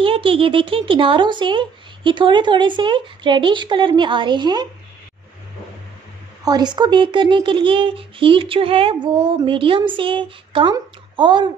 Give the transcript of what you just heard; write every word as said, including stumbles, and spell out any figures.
है कि ये देखें किनारों से ये थोड़े थोड़े से रेडिश कलर में आ रहे हैं। और इसको बेक करने के लिए हीट जो है वो मीडियम से कम और।